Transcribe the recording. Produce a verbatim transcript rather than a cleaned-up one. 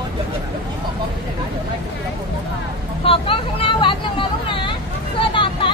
ขอกล้องข้างหน้าแวบหนึ่งนะลูกนะเสื้อดำแป๊บ